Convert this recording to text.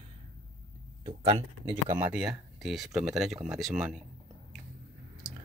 Tuh kan, ini juga mati ya, di speedometernya juga mati semua nih.